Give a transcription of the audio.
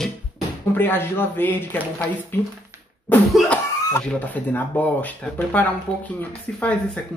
Comprei argila verde, que é bom pra espinha. A argila tá fedendo a bosta. Vou preparar um pouquinho. Se faz isso é com